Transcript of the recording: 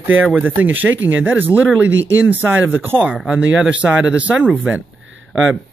There where the thing is shaking in, that is literally the inside of the car on the other side of the sunroof vent.